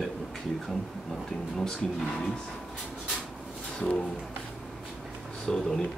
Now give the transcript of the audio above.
Okay, come, nothing, no skin disease. So don't need.